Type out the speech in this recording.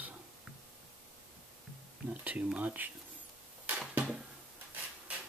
Not too much.